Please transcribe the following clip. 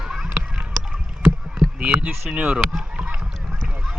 Diye düşünüyorum.